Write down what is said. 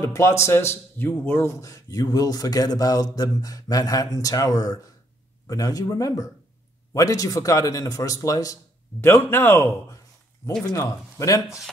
The plot says you will forget about the Manhattan Tower. But now you remember. Why did you forget it in the first place? Don't know. Moving on. But then